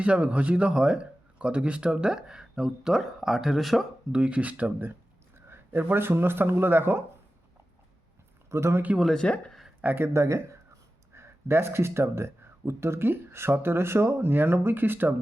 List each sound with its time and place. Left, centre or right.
0.0 s a man's voice: right; by 3.8 s centre
4.1 s a man's voice: right
4.9 s speech: right
8.4 s speech: right
9.1 s speech: left
10.0 s speech: right
11.1 s speech: right